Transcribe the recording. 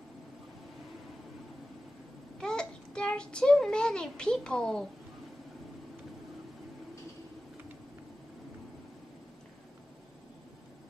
There's too many people.